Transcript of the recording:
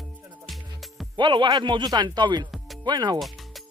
والله واحد موجود عند طويل، وين هو؟